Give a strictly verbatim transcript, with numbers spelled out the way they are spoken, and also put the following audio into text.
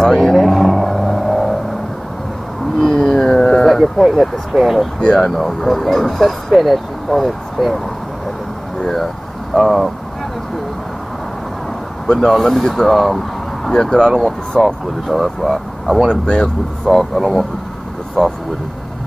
Spanish? Yeah. That you're pointing at the Spanish. Yeah, I know. Yeah, Okay. yeah. You said spinach, you pointed at Spanish. Yeah. Um, but no, let me get the, um, yeah, because I don't want the sauce with it, though. That's why. I want everything else with the sauce. I don't want the, the sauce with it.